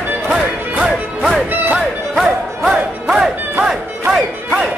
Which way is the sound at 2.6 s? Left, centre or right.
Centre.